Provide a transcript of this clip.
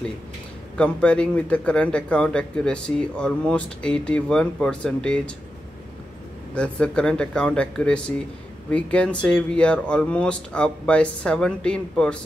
Comparing with the current account accuracy, almost 81%, that's the current account accuracy. We can say we are almost up by 17%